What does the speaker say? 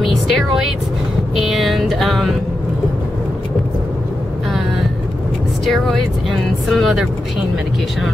Me steroids and some other pain medication. I don't